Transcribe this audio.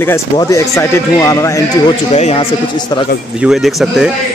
Guys बहुत ही excited हूँ, हमारा एंट्री हो चुका है। यहाँ से कुछ इस तरह का व्यू है, देख सकते हैं।